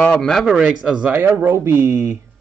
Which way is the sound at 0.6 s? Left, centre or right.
Centre.